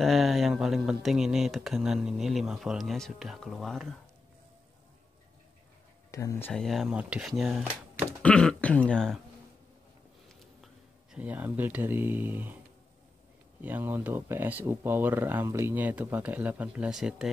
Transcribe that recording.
Yang paling penting ini tegangan ini 5 voltnya sudah keluar, dan saya modifnya ya, saya ambil dari yang untuk PSU power amplinya itu pakai 18 CT.